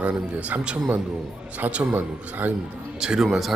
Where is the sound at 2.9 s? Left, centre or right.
Centre.